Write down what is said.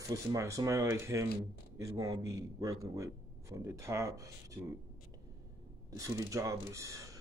For somebody like him is going to be working with from the top to the jobbers.